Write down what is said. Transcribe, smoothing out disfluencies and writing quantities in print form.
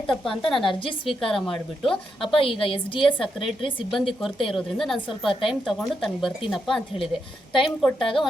ಆಯ್ತಪ್ಪ ಅಂತ ನಾನು ಅರ್ಜಿ ಸ್ವೀಕಾರ ಮಾಡಿಬಿಟ್ಟು, ಅಪ್ಪ, ಈಗ SDA secretary ಸಿಬ್ಬಂದಿ ಕೊರತೆ ಇರೋದ್ರಿಂದ ನಾನು ಸ್ವಲ್ಪ ಟೈಮ್ ತೊಗೊಂಡು ತನಗೆ ಬರ್ತೀನಪ್ಪ ಅಂತ ಹೇಳಿದೆ. ಟೈಮ್ ಕೊಟ್ಟಾಗ.